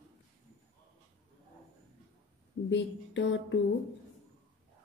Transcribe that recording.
বৃত্তটোক।